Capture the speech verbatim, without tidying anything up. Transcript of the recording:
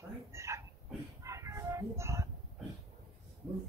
Right?